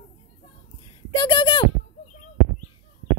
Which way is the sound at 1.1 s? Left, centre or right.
Centre.